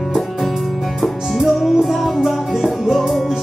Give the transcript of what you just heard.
She knows I rock and roll.